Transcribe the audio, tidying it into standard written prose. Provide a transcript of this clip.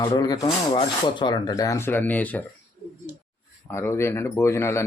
4 రోజుల క్రితం వార్షికోత్సవాలు అంట, డ్యాన్సులు అన్నీ వేశారు. ఆ రోజు ఏంటంటే భోజనాలు.